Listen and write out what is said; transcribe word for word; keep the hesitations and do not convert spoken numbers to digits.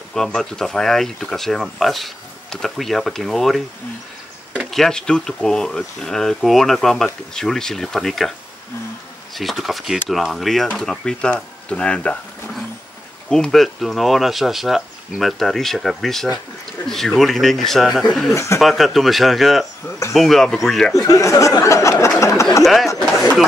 Kwamba tutafanyaje, tukasema basi tutakuja hapa King'ori mm. Kiasi tu tuko, uh, kuona kwamba shughuli zilifanyika mm. Sisi tukafikiri tunaangalia, tunapita, tunaenda mm. Kumbe tunaona sasa mmetayarisha kabisa shughuli nyingi sana mpaka tumeshangaa Mungu amekuja eh?